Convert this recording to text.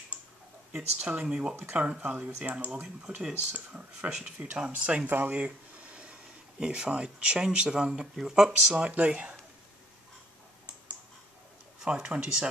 it's telling me what the current value of the analog input is. So if I refresh it a few times, same value. If I change the value up slightly, 527.